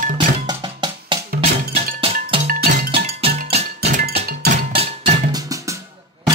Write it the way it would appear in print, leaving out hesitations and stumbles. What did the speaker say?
(no speech)